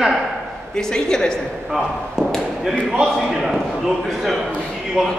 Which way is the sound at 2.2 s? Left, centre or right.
Centre.